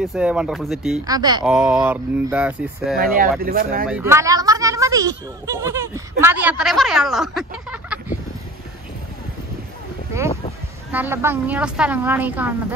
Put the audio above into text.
Is a wonderful city. അതെ. Or this is Malayalam പറഞ്ഞാലും മതി, മതി, അത്രേ പറയാനുള്ളൂ. നല്ല ഭംഗിയുള്ള സ്ഥലങ്ങളാണ് ഈ കാണുന്നത്.